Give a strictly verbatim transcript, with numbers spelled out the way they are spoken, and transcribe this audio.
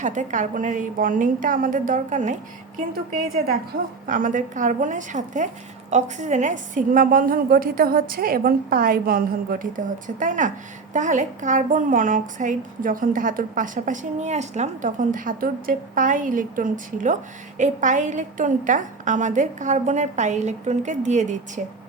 সাথে কার্বনের এই বন্ডিংটা আমাদের দরকার নেই, কিন্তু এই যে দেখো, আমাদের কার্বনের সাথে অক্সিজেনের সিগমা বন্ধন গঠিত হচ্ছে এবং পাই বন্ধন গঠিত হচ্ছে, তাই না? তাহলে কার্বন মনোক্সাইড যখন ধাতুর পাশাপাশি নিয়ে আসলাম, তখন ধাতুর যে পাই ইলেকট্রন ছিল, এই পাই ইলেকট্রনটা আমাদের কার্বনের পাই ইলেকট্রনকে দিয়ে দিচ্ছে।